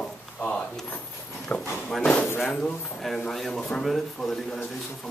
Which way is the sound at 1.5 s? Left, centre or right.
Left.